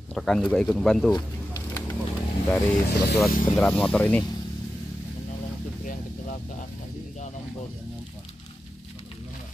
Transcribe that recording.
Rekan juga ikut membantu mencari surat-surat kendaraan motor ini. Menolong supir yang kecelakaan masih di dalam, bos.